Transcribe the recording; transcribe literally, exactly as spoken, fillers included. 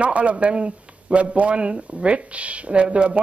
Not all of them were born rich. They, they were born.